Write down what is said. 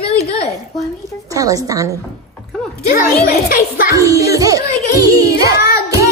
Really good. Tell us, Donnie. Come on. Just eat it. Eat it. Eat it.